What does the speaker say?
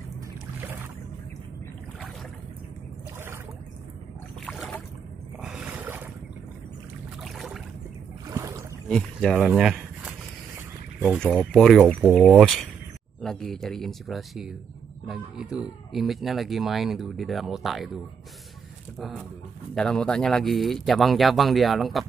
Ini jalannya. Yo sopor yo bos. Lagi cari inspirasi. Lagi itu image-nya lagi main itu di dalam otak itu. Dalam otaknya lagi cabang-cabang dia lengkap.